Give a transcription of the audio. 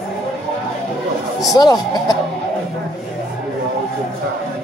Son of.